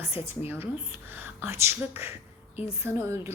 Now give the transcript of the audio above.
Bahsetmiyoruz. Açlık insanı öldürür.